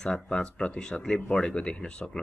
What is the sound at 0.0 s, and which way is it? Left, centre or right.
Speech, centre.